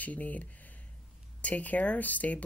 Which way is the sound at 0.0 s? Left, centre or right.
Left.